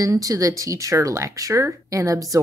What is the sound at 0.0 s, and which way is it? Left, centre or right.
Speech, right.